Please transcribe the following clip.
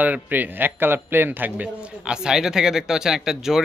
এক colour plane থাকবে। আর সাইডে থেকে দেখতে পাচ্ছেন একটা জরি।